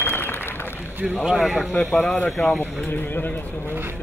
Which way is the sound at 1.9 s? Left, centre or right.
Centre.